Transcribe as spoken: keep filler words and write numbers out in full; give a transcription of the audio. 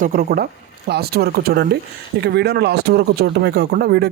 ఒక్కరు కూడా లాస్ట్ వరకు చూడండి. ఇక వీడియోను లాస్ట్ వరకు చూడటమే కాకుండా వీడియో.